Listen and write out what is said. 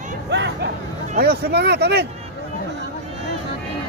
Ayo semangat, amin.